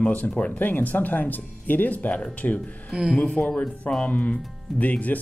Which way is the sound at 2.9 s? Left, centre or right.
Centre.